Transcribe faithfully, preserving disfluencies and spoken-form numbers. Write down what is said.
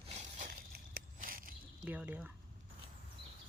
เดี๋ยวเดี๋ยว